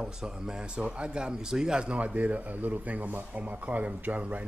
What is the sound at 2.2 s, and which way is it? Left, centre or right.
Speech, right.